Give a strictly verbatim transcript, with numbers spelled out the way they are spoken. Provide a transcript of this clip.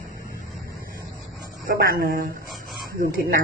Các bạn dùng thịt nạc.